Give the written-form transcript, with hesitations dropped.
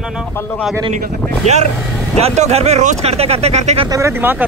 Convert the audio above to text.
No, अपन लोग आगे नहीं निकल सकते यार। जानते हो घर में रोज करते करते करते करते मेरा दिमाग।